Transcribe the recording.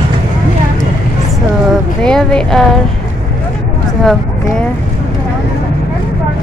So there they are. So have there.